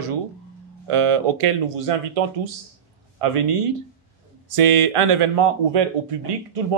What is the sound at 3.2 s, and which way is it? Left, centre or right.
Speech, right.